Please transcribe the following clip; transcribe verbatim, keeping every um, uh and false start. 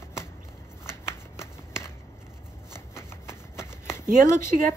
Yeah, look, she got